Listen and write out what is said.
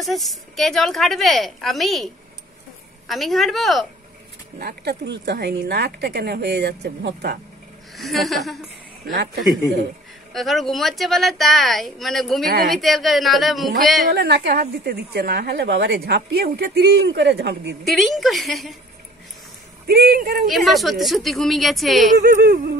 কে জল ঘাটবে? আমি আমি ঘাটবো। নাকটা তুলতে হয়নি, নাকটা কেন হয়ে যাচ্ছে ভোঁতা, নাকটা তুলতে হবে। এখন ঘুমাচ্ছে বলে তাই, মানে ঘুমি ঘুমি তেল করে, নাহলে মুখে বলে নাকে হাত দিতে দিচ্ছে না, হলে বাবারে ঝাঁপিয়ে উঠে তিরিং করে ঝাঁপ দিয়ে তিরিং করে তিরিং করে। এমা সত্যি সত্যি ঘুমিয়ে গেছে।